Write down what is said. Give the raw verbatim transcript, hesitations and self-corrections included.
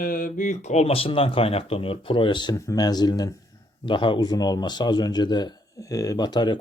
Büyük olmasından kaynaklanıyor Pro S'in menzilinin daha uzun olması. Az önce de batarya.